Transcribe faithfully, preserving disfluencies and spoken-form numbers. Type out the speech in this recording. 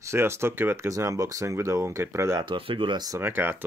Sziasztok! Következő unboxing videónk egy Predator figura lesz a NECA-tól.